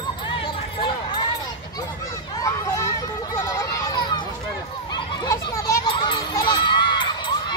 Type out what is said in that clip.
घोषणा द्या.